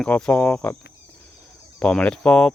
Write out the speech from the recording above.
ก็ฟอครับ พอเมล็ดฟอ